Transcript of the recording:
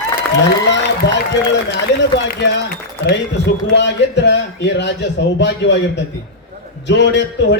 ಎಲ್ಲಾ ಭಾಗ್ಯಗಳ ಮ್ಯಾಲಿನ ಭಾಗ್ಯ ರೈತ ಸುಖವಾಗಿದ್ರ ಈ ರಾಜ್ಯ ಸೌಭಾಗ್ಯವಾಗಿರ್ತೈತಿ. ಜೋಡೆತ್ತು.